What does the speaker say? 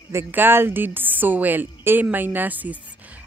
The girl did so well. A minus is.